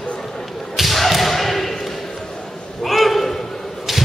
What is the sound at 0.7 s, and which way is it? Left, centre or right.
Thump, centre.